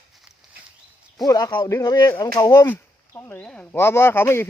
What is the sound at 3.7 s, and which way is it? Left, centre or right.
Speech, left.